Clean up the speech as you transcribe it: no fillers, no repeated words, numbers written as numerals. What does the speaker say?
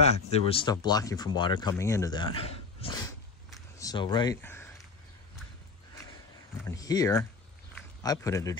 There was stuff blocking from water coming into that. So right on here, I put in a